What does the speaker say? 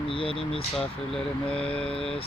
Yeni misafirlerimiz.